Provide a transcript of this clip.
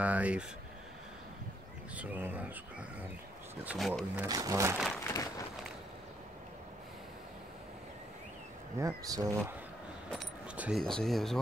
So that's quite, just get some water in there somewhere. Yeah, so potatoes here as well.